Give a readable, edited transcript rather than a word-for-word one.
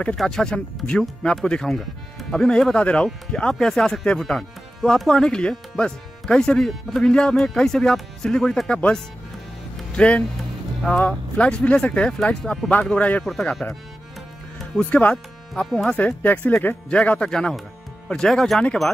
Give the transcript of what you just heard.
Market का अच्छा अच्छा व्यू मैं आपको दिखाऊंगा। अभी मैं ये बता दे रहा हूँ कि आप कैसे आ सकते हैं भूटान। तो आपको आने के लिए बस कहीं से भी, मतलब इंडिया में कहीं से भी आप सिलीगुड़ी तक का बस, ट्रेन, फ्लाइट्स भी ले सकते हैं। फ्लाइट्स आपको बागडोगरा एयरपोर्ट तक आता है। उसके बाद आपको वहाँ से टैक्सी लेके जयगांव तक जाना होगा और जयगांव जाने के बाद।